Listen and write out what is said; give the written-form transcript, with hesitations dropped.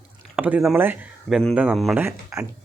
അപ്പോൾ ഇത് നമ്മളെ വെന്ത നമ്മുടെ.